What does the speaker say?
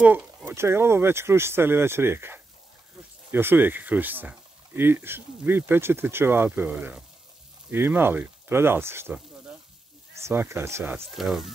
Čekaj, je li ovo već Kruščica ili već Rijeka? Još uvijek je Kruščica. I vi pečete ćevape ovdje. I ima li? Prodali se što? Da. Svaka čast. Evo.